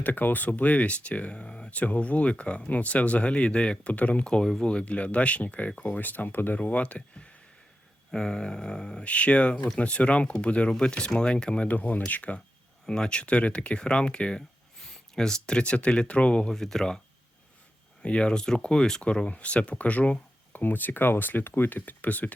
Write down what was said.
Така особливість цього вулика, ну, це взагалі йде як подарунковий вулик для дачника якогось там подарувати. Ще от на цю рамку буде робитись маленька медогоночка на 4 таких рамки з 30-літрового відра. Я роздрукую, скоро все покажу. Кому цікаво, слідкуйте, підписуйтесь.